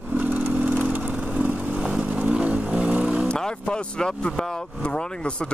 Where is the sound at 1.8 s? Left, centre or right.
Right.